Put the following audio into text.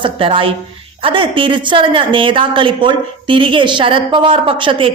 പ്രസക്തരായി. അത് തിരിച്ചറിഞ്ഞ നേതാക്കൾ ഇപ്പോൾ തിരികെ ശരത് പവാർ പക്ഷത്തെ.